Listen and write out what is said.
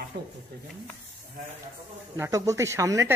নাটক বলতে সামনেটা।